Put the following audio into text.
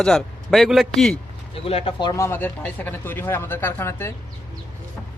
হাজার। ভাই, এগুলা কি? এগুলো একটা ফর্মা, আমাদের টাইলস এখানে তৈরি হয় আমাদের কারখানাতে।